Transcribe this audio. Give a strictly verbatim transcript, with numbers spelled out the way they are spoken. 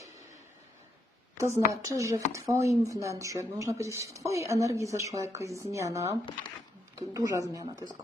To znaczy, że w Twoim wnętrzu, jakby można powiedzieć, w Twojej energii zaszła jakaś zmiana, to duża zmiana, to jest